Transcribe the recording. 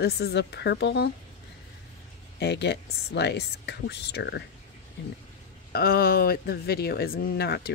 This is a purple agate slice coaster. And oh, the video is not doing.